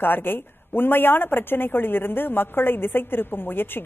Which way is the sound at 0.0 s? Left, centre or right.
Left.